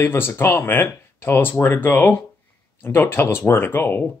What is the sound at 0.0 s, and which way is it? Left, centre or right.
Speech, left.